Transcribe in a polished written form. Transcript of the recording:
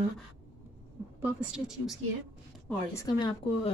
Puff stitch use किया है और इसका मैं आपको।